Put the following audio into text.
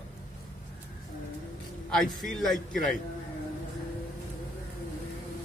I feel like crying.